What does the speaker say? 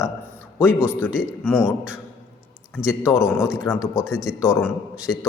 ওই বস্তুটির মোট যে ত্বরণ, অতিক্রান্ত পথের যে ত্বরণ, সেই।